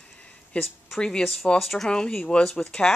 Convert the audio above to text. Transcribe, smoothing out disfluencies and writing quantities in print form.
His previous foster home, he was with Kat.